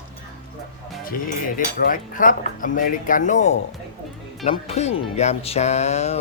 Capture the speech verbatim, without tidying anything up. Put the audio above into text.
โอเค เรียบร้อยครับ อเมริกาโน่ น้ำผึ้งยามเช้า